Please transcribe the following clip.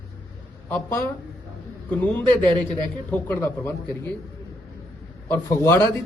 آپاں قانون دے دائرے چ رہ کے ٹھوکن دا پربندھ کریے اور پھگواڑا دی۔